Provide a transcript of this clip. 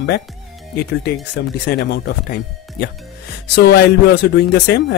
Back. It will take some decent amount of time. Yeah, so I'll be also doing the same.